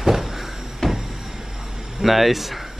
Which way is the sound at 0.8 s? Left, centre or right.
Centre.